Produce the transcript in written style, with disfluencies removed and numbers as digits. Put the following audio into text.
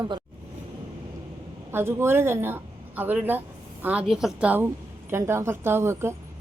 അതുപോലെ തന്നെ അവരുടെ ആദ്യ ഭർത്താവും രണ്ടാം ഭർത്താവുമൊക്കെ.